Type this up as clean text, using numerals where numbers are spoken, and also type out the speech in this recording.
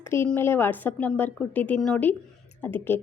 Screen ಮೇಲೆ WhatsApp number ಕೊಟ್ಟಿದ್ದೀನಿ ನೋಡಿ, ಅದಕ್ಕೆ.